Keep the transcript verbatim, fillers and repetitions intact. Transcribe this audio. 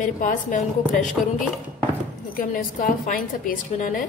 मेरे पास, मैं उनको क्रश करूँगी क्योंकि हमने उसका फाइन सा पेस्ट बनाना है।